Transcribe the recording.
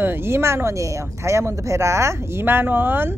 2만원이에요. 다이아몬드 베라 2만원.